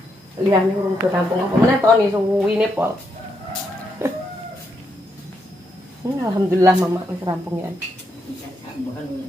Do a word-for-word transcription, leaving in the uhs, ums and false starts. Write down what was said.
Liyane urung do rampung apa meneh Tony suwine pol. Hmm, alhamdulillah Mama wis rampung ya.